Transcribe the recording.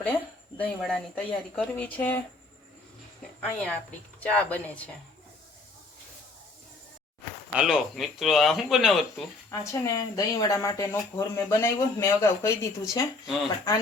આપણે દહીંવડાની તૈયારી કરવી છે. અહીંયા આપણી ચા બને છે. હાલો મિત્રો, આ શું બનાવત તું? આ છે ને દહીંવડા માટેનો ઘોર મેં બનાવ્યો, મેં અગાઉ કહી દીધું છે. પણ.